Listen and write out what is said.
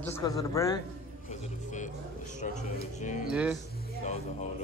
Just because of the brand? Because of the fit, the structure of the jeans. Yeah. Those are hold.